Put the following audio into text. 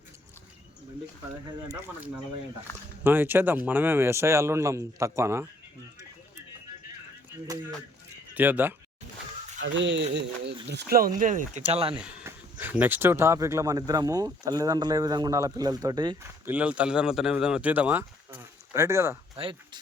బండికి 15 అంట, మనకు 40 అంట. ఇచ్చేద్దాం. మనమేం ఎస్ఐ అల్లుండం తక్కువనా? తీయొద్దా? అది దృష్టిలో ఉంది, అది తిట్టాలని. నెక్స్ట్ టాపిక్లో మన ఇద్దరము తల్లిదండ్రులు ఏ విధంగా ఉండాలి పిల్లలతోటి, పిల్లలు తల్లిదండ్రులతో ఏ విధంగా తీద్దామా? రైట్ కదా? రైట్.